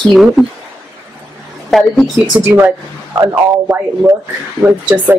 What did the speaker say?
Cute. Thought it'd be cute to do like an all white look with just like